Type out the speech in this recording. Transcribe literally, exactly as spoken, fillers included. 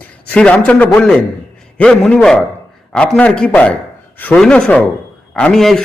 শ্রীরামচন্দ্র বললেন, হে মুনিবর, আপনার কৃপায় সৈন্যসহ আমি এই।